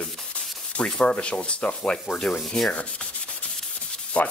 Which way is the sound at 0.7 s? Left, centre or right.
Left.